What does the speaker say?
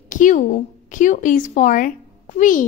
Q. Q is for queen.